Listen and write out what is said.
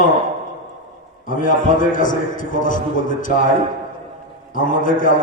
আমি আপনাদের কাছে একটি কথা শুধু বলতে চাই, আমাদেরকে।